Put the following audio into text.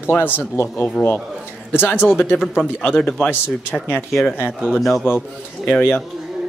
Pleasant look overall. Design's a little bit different from the other devices we're checking out here at the Lenovo area.